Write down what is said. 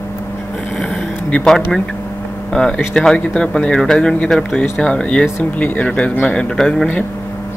Department इश्तिहार की तरफ, मतलब एडवर्टाइजमेंट की तरफ, तो इश्तिहार ये सिंपली एडवर्टाइजमेंट है।